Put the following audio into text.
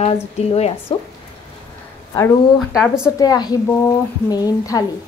জুতি লৈ আছোঁ। আৰু তাৰপিছতে আহিব মেইন থালি।